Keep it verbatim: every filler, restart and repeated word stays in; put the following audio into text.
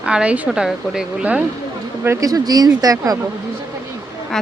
আড়াইশো টাকা করে এগুলা। তারপরে কিছু জিন্স দেখাবো।